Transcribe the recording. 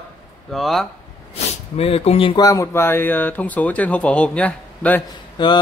Đó, mình cùng nhìn qua một vài thông số trên hộp vỏ hộp nhé. Đây.